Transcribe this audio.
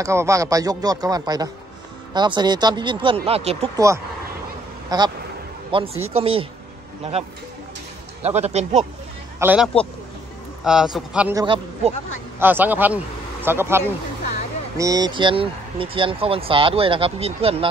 ก็ว่ากันไปยกยอดก็ว่ากันไปนะครับเสน่ห์จันทร์พี่วินเพื่อนน่าเก็บทุกตัว นะครับ บอลสีก็มี นะครับ แล้วก็จะเป็นพวก อะไรนะพวก สุขภัณฑ์ใช่ไหมครับพวก สังฆภัณฑ์ มีเทียนเข้าพรรษาด้วยนะครับพี่วินเพื่อนนะ